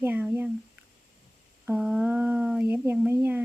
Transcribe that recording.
ยาวยัง อ๋อ เย็บยังไม่ย